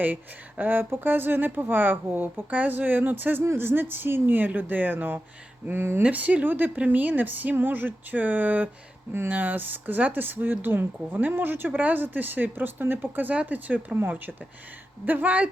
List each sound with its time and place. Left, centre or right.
0.0 s speech: right
6.0 s speech: right